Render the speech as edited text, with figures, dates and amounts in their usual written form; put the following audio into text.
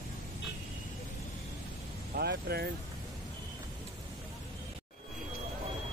Hi friends.